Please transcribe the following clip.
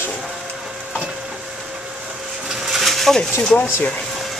Oh, they have two glass here.